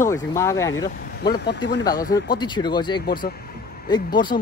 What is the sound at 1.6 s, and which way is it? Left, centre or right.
A man's voice, centre.